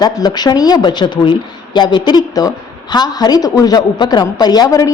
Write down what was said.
लक्षणीय बचत होईल. या व्यतिरिक्त हा हरित ऊर्जा उपक्रम पर्यावरणीय.